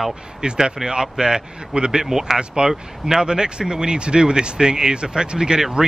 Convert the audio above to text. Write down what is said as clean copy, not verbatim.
Is definitely up there with a bit more ASBO. Now the next thing that we need to do with this thing is effectively get it